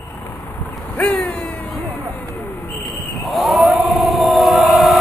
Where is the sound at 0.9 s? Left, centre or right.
Left.